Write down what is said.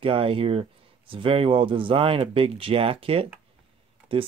Guy here is very well designed, a big jacket. This